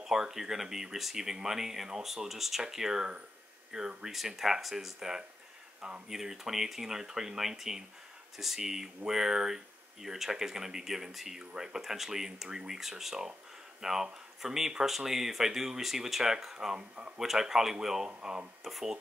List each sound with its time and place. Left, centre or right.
0.0 s speech: centre
5.8 s speech: centre
6.0 s speech: centre